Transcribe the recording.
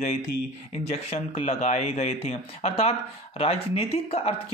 गई थी, इंजेक्शन लगाए गए थे। अर्थात राजनीतिक का अर्थ।